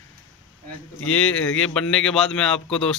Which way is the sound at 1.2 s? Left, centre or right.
Centre.